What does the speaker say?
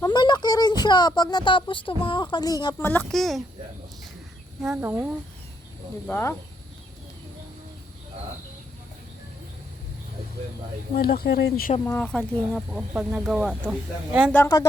Ah, malaki rin siya. Pag natapos to, mga kalingap, malaki. Yan oh. Diba? Malaki rin siya, mga kalingap, oh, pag nagawa to. And ang